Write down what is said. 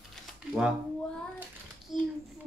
Łapki.